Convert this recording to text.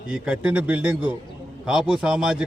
ఈ కట్టిన బిల్డింగు కాపు సామాజిక.